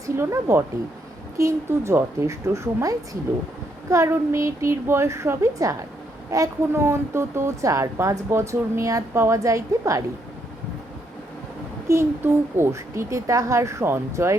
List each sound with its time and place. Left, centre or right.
0.2 s a woman's voice: right
11.9 s a woman's voice: right